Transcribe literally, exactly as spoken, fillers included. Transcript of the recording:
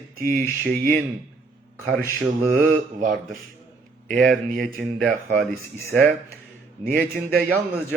Ettiği şeyin karşılığı vardır. Eğer niyetinde halis ise, niyetinde yalnızca